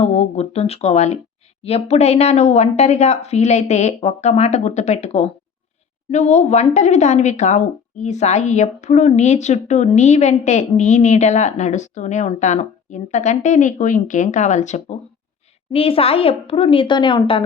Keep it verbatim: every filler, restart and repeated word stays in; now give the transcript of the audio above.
నువ్వు గుర్తుంచుకోవాలి. ఎప్పుడైనా నువ్వు ఒంటరిగా ఫీల్ అయితే ఒక్క మాట గుర్తుపెట్టుకో, నువ్వు ఒంటరివి దానివి కావు. ఈ సాయి ఎప్పుడూ నీ చుట్టూ, నీ వెంటే, నీ నీడలా నడుస్తూనే ఉంటాను. ఇంతకంటే నీకు ఇంకేం కావాలి చెప్పు? నీ సాయి ఎప్పుడూ నీతోనే ఉంటాను.